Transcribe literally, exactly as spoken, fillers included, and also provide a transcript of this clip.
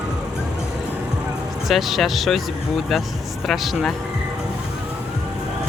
Це ще щось буде страшне.